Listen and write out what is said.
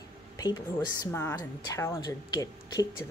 People who are smart and talented get kicked to